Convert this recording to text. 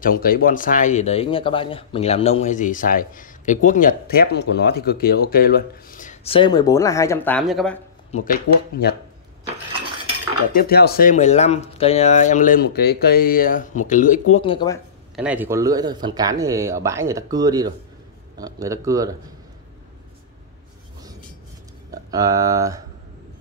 Trồng cấy bonsai gì đấy nhá các bác nhá. Mình làm nông hay gì xài cái cuốc Nhật thép của nó thì cực kỳ ok luôn. C14 là 280 nha các bác, một cây cuốc Nhật. Và tiếp theo C15, cây em lên một cái cây, một cái lưỡi cuốc nha các bác. Cái này thì có lưỡi thôi, phần cán thì ở bãi người ta cưa đi rồi. Đó, người ta cưa rồi.